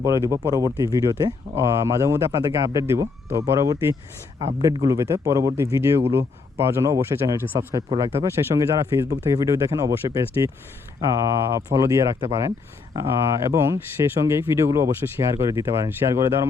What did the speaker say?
বলে দিব পরবর্তী ভিডিওতে। মাঝে মধ্যে আপনাদেরকে আপডেট দিব। তো পরবর্তী আপডেটগুলো পেতে, পরবর্তী ভিডিওগুলো পাওয়ার জন্য অবশ্যই চ্যানেলটি সাবস্ক্রাইব করে রাখতে হবে। সেই সঙ্গে যারা ফেসবুক থেকে ভিডিও দেখেন অবশ্যই পেজটি ফলো দিয়ে রাখতে পারেন এবং সেই সঙ্গে এই ভিডিওগুলো অবশ্যই শেয়ার করে দিতে পারেন। শেয়ার করে দেওয়ার।